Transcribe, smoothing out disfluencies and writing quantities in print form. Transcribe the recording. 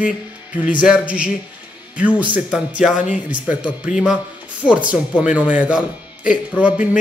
Più lisergici, più settantiani rispetto a prima, forse un po' meno metal e probabilmente.